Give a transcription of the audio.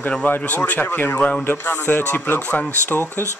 I'm going to ride with some chappie and round up 30 Bloodfang Stalkers.